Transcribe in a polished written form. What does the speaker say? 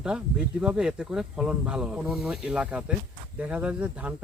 বৃদ্ধি পাবে, এতে করে ফলন ভালো হবে। অন্য অন্য এলাকাতে দেখা যায় যে ধানটা।